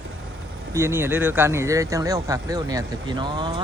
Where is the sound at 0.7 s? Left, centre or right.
Centre.